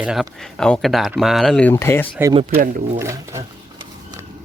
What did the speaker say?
นะครับ เอากระดาษมาแล้วลืม test ให้เพื่อนๆดูนะ